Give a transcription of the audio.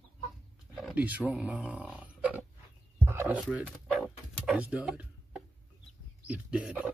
This wrong, man. This red, this died, it's dead.